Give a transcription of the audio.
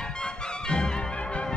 (no speech)